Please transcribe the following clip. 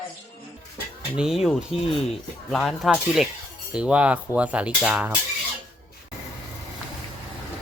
อันนี้อยู่ที่ร้านท่าขี้เหล็ก หรือว่าครัวสาลิกาครับ